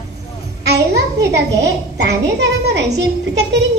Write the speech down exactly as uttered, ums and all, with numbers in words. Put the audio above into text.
I love 회덕에 많은 사랑과 관심 부탁드립니다.